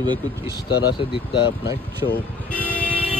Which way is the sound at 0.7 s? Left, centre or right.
Left.